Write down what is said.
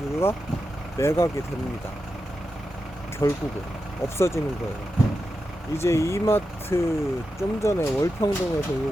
여기가 매각이 됩니다. 결국은 없어지는 거예요. 이제 이마트 좀 전에 월평동에서.